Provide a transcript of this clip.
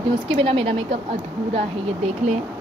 उसके बिना मेरा मेकअप अधूरा है, ये देख लें।